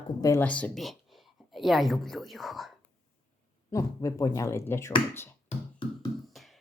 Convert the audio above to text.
Купила собі. Я люблю його. Ну, ви поняли, для чого це.